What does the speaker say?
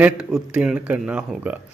Net उत्तीर्ण करना होगा।